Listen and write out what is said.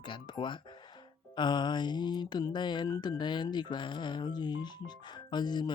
กันเพราะว่า เอ้ยตื่นเต้นตื่นเต้นอีกแล้ว